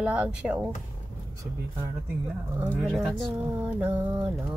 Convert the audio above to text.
Laang siya, oh. Sabihin kararating lang. Ah, Re-retouch mo. Na, na, na.